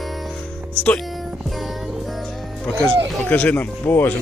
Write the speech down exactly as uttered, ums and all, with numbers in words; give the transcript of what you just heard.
Стой! Покажи, покажи нам, боже.